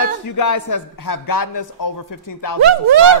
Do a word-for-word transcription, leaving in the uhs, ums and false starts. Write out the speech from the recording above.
You guys has, have gotten us over fifteen thousand subscribers.